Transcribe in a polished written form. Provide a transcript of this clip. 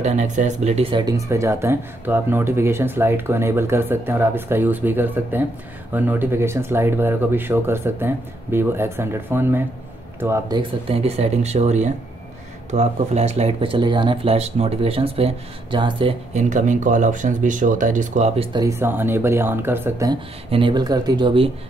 And accessibility settings पे जाते हैं तो आप नोटिफिकेशन लाइट को इनेबल कर सकते हैं और आप इसका यूज़ भी कर सकते हैं और नोटिफिकेशन लाइट वगैरह को भी शो कर सकते हैं Vivo X100 phone में। तो आप देख सकते हैं कि सेटिंग शो हो रही है। तो आपको फ्लैश लाइट पे चले जाना है, फ्लैश नोटिफिकेशंस पे, जहाँ से incoming call options भी शो होता है, जिसको आप इस तरीके से अनेबल या ऑन कर सकते हैं। इनेबल करती जो भी।